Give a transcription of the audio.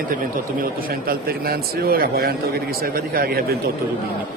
28.800 alternanze ora, 40 ore di riserva di carica e 28 rubini.